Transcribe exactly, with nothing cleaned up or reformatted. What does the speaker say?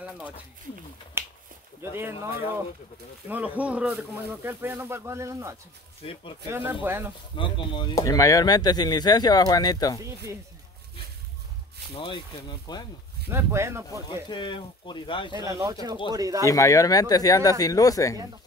En la noche. Yo dije, no lo, no lo juro, de como dijo que el no vale en la noche. Sí, porque eso no es bueno. No, como dije. Y mayormente sin licencia va Juanito. Sí, fíjese. No, y que no es bueno. No es bueno porque la noche es oscuridad. En la noche es oscuridad. Y mayormente si anda sin luces.